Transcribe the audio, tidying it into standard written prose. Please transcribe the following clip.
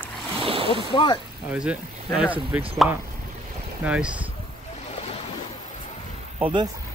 Hold the spot. Oh, is it? Oh, that's a big spot. Nice. Hold this.